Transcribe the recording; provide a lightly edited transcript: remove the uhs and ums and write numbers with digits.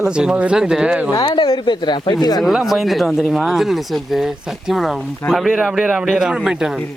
சும்மா. நிசந்த். நான் ஏன்டா வெறுப்பேத்துறேன்? பைத்தியம். எல்லாம் பயந்துட்டோம் தெரியுமா? நிசந்த், சத்தியமா நான் அப்படியே இரு, அப்படியே இரு, அப்படியே இரு. போயிட்டேன் நான்.